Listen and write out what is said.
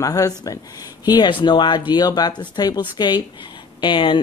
My husband, he has no idea about this tablescape, and